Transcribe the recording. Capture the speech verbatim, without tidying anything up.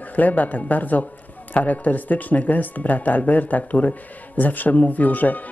Chleba, tak bardzo charakterystyczny gest brata Alberta, który zawsze mówił, że